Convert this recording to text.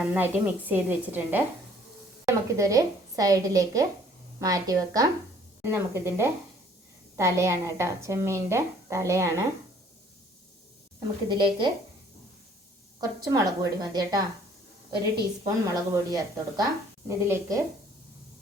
നന്നായിട്ട് മിക്സ് ചെയ്ത് വെച്ചിട്ടുണ്ട്. നമുക്കിതൊരു സൈഡിലേക്ക് മാറ്റി വെക്കാം. നമുക്കിതിന്റെ തലയാണ് കേട്ടോ, ചെമ്മീന്റെ തലയാണ്. നമുക്കിതിലേക്ക് കുറച്ച് മുളക് പൊടി മതി കേട്ടോ. 1 ടീസ്പൂൺ മുളക് പൊടി ചേർത്ത് കൊടുക്കാം. ഇതിലേക്ക്